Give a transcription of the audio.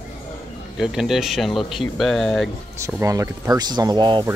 Good condition, little cute bag. So we're going to look at the purses on the wall. We're